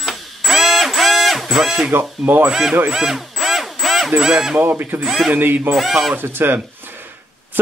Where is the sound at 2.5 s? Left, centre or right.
Centre.